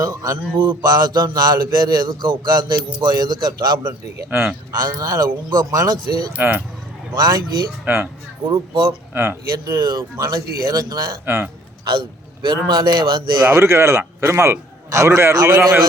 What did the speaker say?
அன்பு பாசம் 4 பேர் எதுக்க உட்கார்ந்து உங்க எதுக்க சாப்பிடுன்றீங்க. அதனால உங்க மனசு வாங்கி கொடுப்போம் என்று மனசு இறங்குனா அது பெருமாளே வந்து அவருக்கு வேலை தான். பெருமாள் அவருடைய அருள் இல்லாம.